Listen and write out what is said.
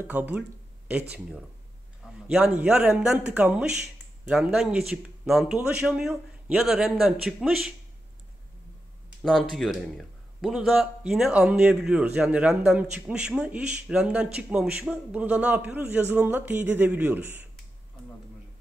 Kabul etmiyorum. Anladım. Yani ya RAM'den tıkanmış, RAM'den geçip NAND'a ulaşamıyor ya da RAM'den çıkmış, NAND'ı göremiyor. Bunu da yine anlayabiliyoruz. Yani RAM'den çıkmış mı iş, RAM'den çıkmamış mı? Bunu da ne yapıyoruz? Yazılımla teyit edebiliyoruz. Anladım hocam.